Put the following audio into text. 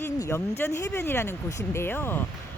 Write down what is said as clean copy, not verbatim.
염전해변이라는 곳인데요.